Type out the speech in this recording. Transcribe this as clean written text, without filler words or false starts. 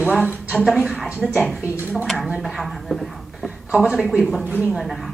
ว่าฉันจะไม่ขายฉันจะแจกฟรีฉันต้องหาเงินมาทำหาเงินมาทำเขาก็จะไปคุยกับคนที่มีเงินนะคะ